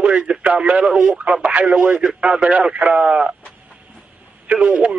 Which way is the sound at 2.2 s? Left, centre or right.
Centre.